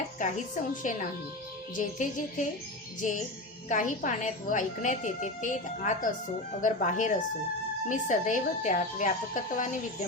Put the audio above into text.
काहीच संशय नाही. जेथे जेथे जे काही पाहण्यात व ऐकण्यात येते, ते आत असो अगर बाहेर असो, मी सदैव त्यात व्यापकत्वाने विद्यमान.